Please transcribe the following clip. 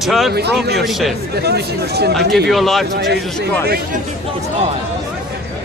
Turn from your sin and give your life to Jesus Christ. It's odd.